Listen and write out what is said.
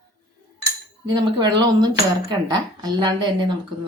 ഇനി നമുക്ക് വെള്ളമൊന്നും ചേർക്കണ്ട, അല്ലാണ്ട് തന്നെ നമുക്ക്.